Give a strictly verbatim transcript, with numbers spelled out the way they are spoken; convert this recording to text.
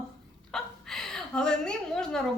Але ним можна робити.